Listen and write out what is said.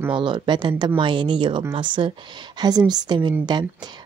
Olur. Bədəndə mayenin yığılması, həzm sistemində.